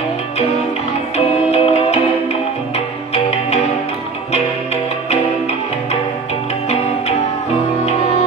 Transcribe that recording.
(no speech)